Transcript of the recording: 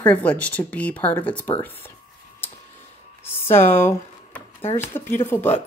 Privilege to be part of its birth. So there's the beautiful book.